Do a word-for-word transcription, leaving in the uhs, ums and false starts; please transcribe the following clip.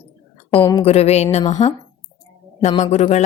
ಓಂ ಗುರುವೇ ನಮಃ. ನಮ್ಮ ಗುರುಗಳ.